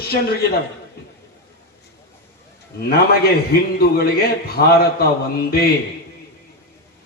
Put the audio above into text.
ಕ್ರಿಶ್ಚಿಯನ್ರಿಗಿದಾವೆ. ನಮಗೆ ಹಿಂದೂಗಳಿಗೆ ಭಾರತ ಒಂದೇ.